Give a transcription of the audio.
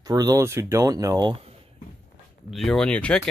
For those who don't know, when your check